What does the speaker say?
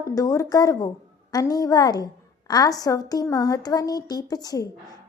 દૂર કરવો અનિવાર્ય. આ સૌથી મહત્વની ટીપ છે.